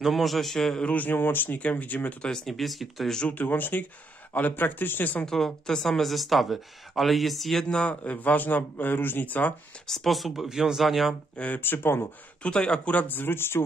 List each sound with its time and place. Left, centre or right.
0.0 s speech: centre
0.8 s speech: left
2.3 s speech: centre
3.3 s speech: left
5.2 s speech: centre
7.7 s speech: left
9.8 s speech: centre
11.3 s speech: left
11.6 s speech: left
12.4 s speech: centre
12.9 s speech: left